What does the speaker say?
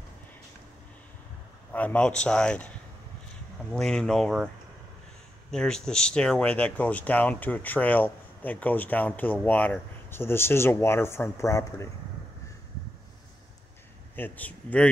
I'm outside. I'm leaning over. There's the stairway that goes down to a trail that goes down to the water. So this is a waterfront property. It's very